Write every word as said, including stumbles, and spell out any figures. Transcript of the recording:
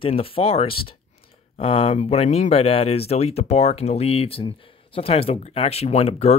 In the forest, um, what I mean by that is they'll eat the bark and the leaves, and sometimes they'll actually wind up gurgling.